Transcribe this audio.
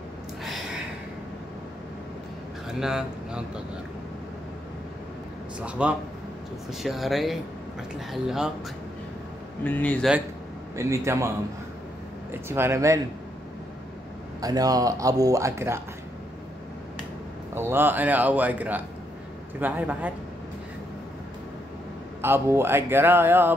خلنا ننتظر بس لحظة. شوف شعري، رحت الحلاق مني زق مني تمام. تشوف أنا من؟ أنا أبو اقرع. الله، أنا أبو اقرع. شوف بعد أبو اقرع يا.